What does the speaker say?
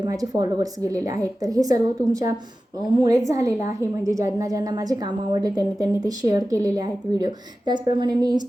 माझे फॉलोवर्स गेलेले आहेत. तर हे सर्व तुमच्या मुळेच झालेलं आहे. म्हणजे ज्यांना ज्यांना माझे काम आवडले त्यांनी त्यांनी ते शेअर केलेले आहेत व्हिडिओ. त्याचप्रमाणे मी.